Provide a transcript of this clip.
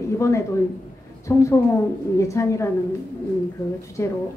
이번에도 청송 예찬이라는 그 주제로.